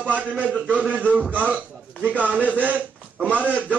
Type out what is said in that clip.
Party में चौधरी जुल्फकार जी का आने से हमारे।